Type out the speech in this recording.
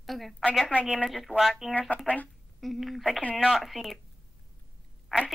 Okay. I guess my game is just lagging or something. Mm-hmm. So I cannot see you. I see.